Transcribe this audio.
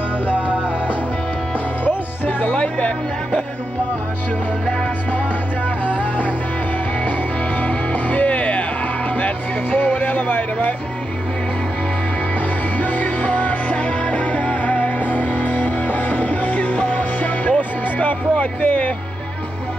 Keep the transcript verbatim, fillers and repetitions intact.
Oh, there's a layback. Yeah, that's the forward elevator, mate. Awesome stuff right there.